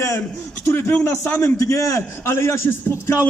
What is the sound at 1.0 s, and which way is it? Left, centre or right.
Speech, left.